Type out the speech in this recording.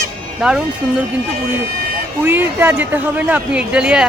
দারুণ সুন্দর কিন্তু পুরীটা যেতে হবে না, আপনি একডালিয়া।